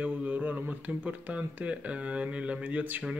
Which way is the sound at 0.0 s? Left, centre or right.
Right.